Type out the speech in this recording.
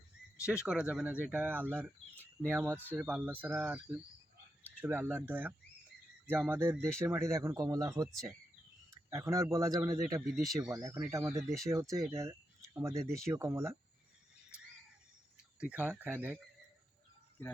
শেষ করা যাবে না যে এটা আল্লাহর নেয়ামত, সির্ফ আল্লাহ ছাড়া আর সবই আল্লাহর দয়া যে আমাদের দেশের মাটিতে এখন কমলা হচ্ছে। এখন আর বলা যাবে না যে এটা বিদেশি ফল, এখন এটা আমাদের দেশে হচ্ছে, এটা আমাদের দেশীয় কমলা। তুই খা, খায় দেখ।